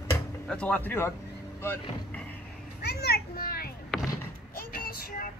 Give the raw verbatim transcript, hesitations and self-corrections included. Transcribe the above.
That's all I have to do, Hug. But I mark mine. It is sharp.